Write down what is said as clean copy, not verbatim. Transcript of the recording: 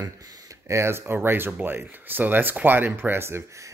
as a razor blade. So that's quite impressive.